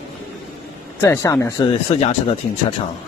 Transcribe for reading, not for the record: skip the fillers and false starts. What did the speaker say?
在下面是私家车的停车场。